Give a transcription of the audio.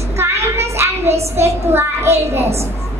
Kindness and respect to our elders.